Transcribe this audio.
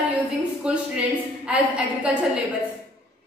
Using school students as agriculture laborers.